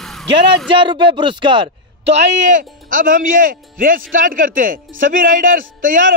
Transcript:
11,000 रुपए पुरस्कार। तो आइए अब हम ये रेस स्टार्ट करते हैं। सभी राइडर्स तैयार।